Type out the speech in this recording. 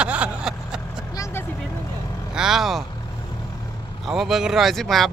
ยังแต่สิเป็นเนี่ย เอามาเบิ่ง115